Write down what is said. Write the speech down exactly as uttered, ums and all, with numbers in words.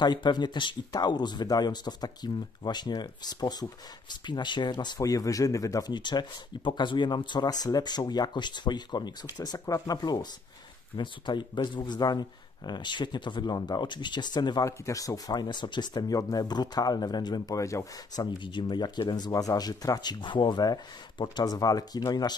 Pewnie też i Taurus, wydając to w takim właśnie sposób, wspina się na swoje wyżyny wydawnicze i pokazuje nam coraz lepszą jakość swoich komiksów, co jest akurat na plus. Więc tutaj bez dwóch zdań świetnie to wygląda. Oczywiście sceny walki też są fajne, soczyste, miodne, brutalne wręcz bym powiedział. Sami widzimy, jak jeden z łazarzy traci głowę podczas walki. No i nasza